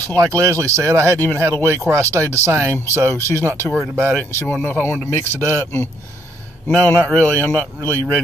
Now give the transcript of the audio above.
Like Lezly said, I hadn't even had a week where I stayed the same, so she's not too worried about it. And she wanted to know if I wanted to mix it up, and no, not really. I'm not really ready.